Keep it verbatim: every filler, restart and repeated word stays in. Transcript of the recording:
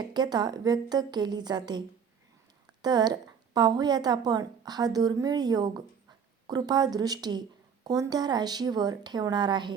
शक्यता व्यक्त केली जाते. तर पाहूयात आपण हा दुर्मिळ योग कृपादृष्टी कोणत्या राशीवर ठेवणार आहे.